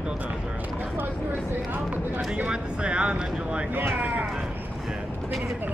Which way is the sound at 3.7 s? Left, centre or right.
Right.